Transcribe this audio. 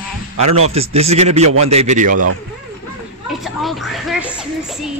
I don't know if this is going to be a one-day video though. It's all Christmassy.